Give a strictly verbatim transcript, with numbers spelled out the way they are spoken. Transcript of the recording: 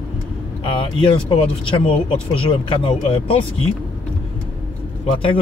A jeden z powodów, czemu otworzyłem kanał e, polski, dlatego,